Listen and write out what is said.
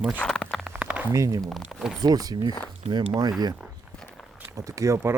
Бачите, мінімум. От зовсім їх немає. Отакий апарат.